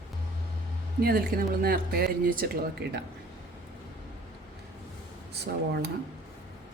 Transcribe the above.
ഇനി അതിലേക്ക് നമ്മൾ നേരത്തെ അരിഞ്ഞ് വെച്ചിട്ടുള്ളതൊക്കെ ഇടാം. സവോള,